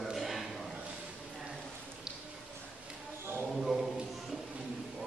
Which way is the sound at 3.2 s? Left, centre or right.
Right.